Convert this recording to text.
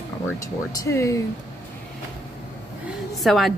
World War II. So I